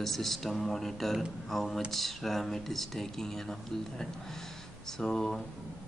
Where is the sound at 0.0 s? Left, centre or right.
Centre.